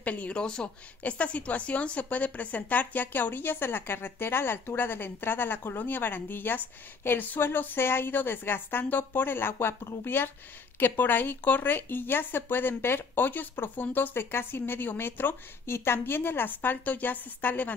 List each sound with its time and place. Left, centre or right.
0.0 s a woman's voice: left
15.6 s a woman's voice: left